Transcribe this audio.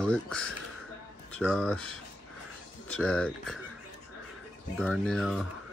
Alex, Josh, Jack, Darnell.